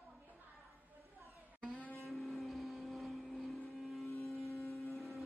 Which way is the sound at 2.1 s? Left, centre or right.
Centre.